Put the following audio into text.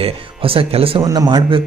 ಹೊಸ ಕೆಲಸವನ್ನು ಮಾಡಬೇಕು.